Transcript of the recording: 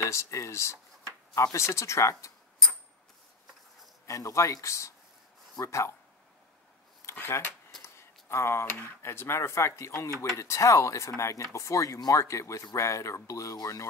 This is opposites attract and likes repel. Okay? As a matter of fact, the only way to tell if a magnet, before you mark it with red or blue or north